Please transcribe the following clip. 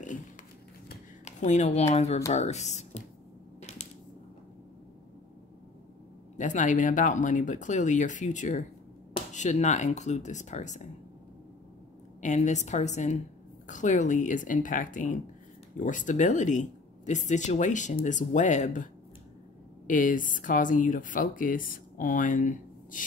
Queen of Wands reverse. That's not even about money, but clearly your future should not include this person. And this person clearly is impacting your stability. This situation, this web is causing you to focus on